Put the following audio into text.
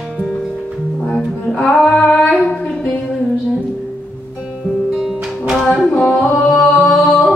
Like what I could be losing. I'm all.